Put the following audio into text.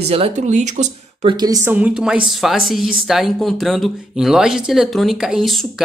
Eletrolíticos, porque eles são muito mais fáceis de estar encontrando em lojas de eletrônica e em